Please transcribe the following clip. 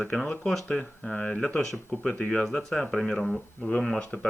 Закинули кошти. Для того, щоб купити USDC, приміром, ви можете.